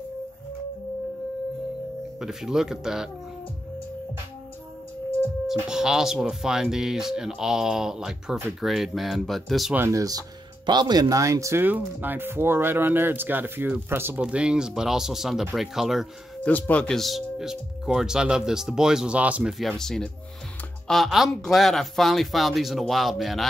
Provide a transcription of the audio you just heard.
But if you look at that, it's impossible to find these in all like perfect grade, man. But this one is probably a 9.2, 9.4 right around there. It's got a few pressable dings, but also some that break color. This book is gorgeous. I love this. The Boys was awesome if you haven't seen it. I'm glad I finally found these in the wild, man.